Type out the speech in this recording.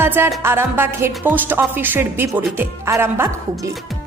বাজার, Arambagh head post অফিসের বিপরীতে, আরামবাগ, হুগলি।